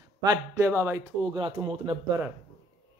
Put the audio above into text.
በአደባባይ ተወግራ ትሞት ነበረ።